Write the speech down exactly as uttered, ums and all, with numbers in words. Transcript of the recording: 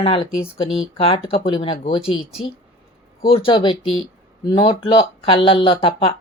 తీసుకుని కాటుక పులిమిన గోచి ఇచ్చి కూర్చోబెట్టి నోట్లో కళ్ళల్లో తప్ప.